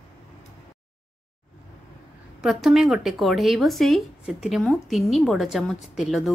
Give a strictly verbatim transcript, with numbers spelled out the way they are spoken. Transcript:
ପ୍ରଥମେ ଗୋଟେ କଢ଼େଇ ବସେଇ ସେଥିରେ ମୁଁ ତିନି ବଡ଼ ଚାମଚ ତେଲ।